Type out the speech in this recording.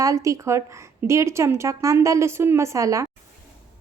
लाल तिखट, 1.5 चमचा कांदा लसूण मसाला.